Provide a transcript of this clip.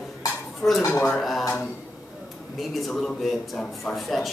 Furthermore, maybe it's a little bit far-fetched.